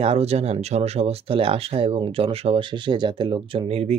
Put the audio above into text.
আরও জানান, জনসভাস্থলে আসা এবং জনসভা শেষে যাতে লোকজন নির্বিঘ্নে।